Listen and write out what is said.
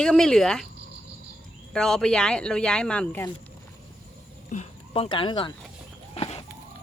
นี่ก็ไม่เหลือ เราเอาไปย้ายเราย้ายมาเหมือนกัน ป้องกันไว้ก่อน